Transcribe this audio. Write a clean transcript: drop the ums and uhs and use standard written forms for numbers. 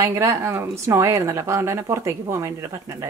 ഭയങ്കര സ്നോ ആയിരുന്നല്ലോ, അപ്പോൾ അതുകൊണ്ട് തന്നെ പുറത്തേക്ക് പോകാൻ വേണ്ടിയിട്ട് പറ്റുന്നുണ്ടായിരുന്നു.